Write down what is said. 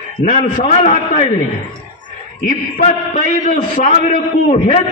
ನಾನು ಸವಾಲು ಹಾಕ್ತಾ ಇದ್ದೀನಿ, 25,000ಕ್ಕೂ ಹೆಚ್ಚು.